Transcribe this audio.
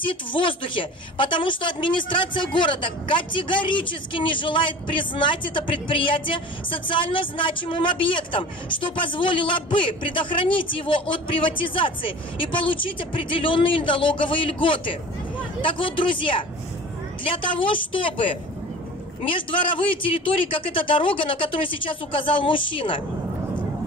В воздухе, потому что администрация города категорически не желает признать это предприятие социально значимым объектом, что позволило бы предохранить его от приватизации и получить определенные налоговые льготы. Так вот, друзья, для того, чтобы междворовые территории, как эта дорога, на которую сейчас указал мужчина,